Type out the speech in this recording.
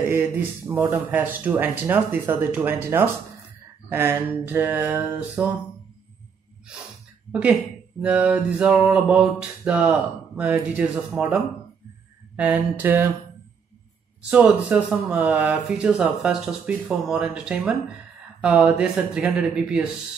This modem has two antennas. These are the two antennas, and so okay, these are all about the details of modem. And so these are some features of faster speed for more entertainment. There's a 300 Mbps.